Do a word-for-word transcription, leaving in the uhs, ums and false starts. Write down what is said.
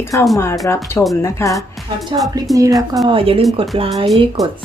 เข้ามารับชมนะคะหากชอบคลิปนี้แล้วก็อย่าลืมกดไลค์กด